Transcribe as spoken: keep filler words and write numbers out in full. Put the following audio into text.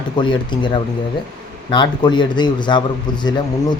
நாட்டுக்கோழி எடுத்தீங்கிற அப்படிங்கிறாரு. நாட்டுக்கோழி எடுத்து இவர் சாப்பிட்றதுக்கு புதுசு இல்லை. முந்நூற்றி.